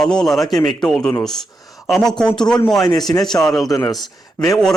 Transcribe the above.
Olarak emekli oldunuz. Ama kontrol muayenesine çağrıldınız ve